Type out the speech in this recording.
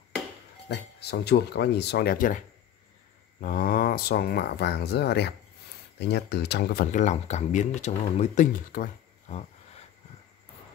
Đây, xoong chuông, các bác nhìn xoong đẹp chưa này. Nó xoong mạ vàng rất là đẹp. Đấy nhá, từ trong cái phần cái lòng cảm biến trong nó mới tinh các bác. Đó.